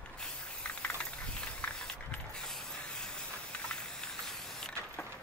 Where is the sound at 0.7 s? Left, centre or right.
Centre.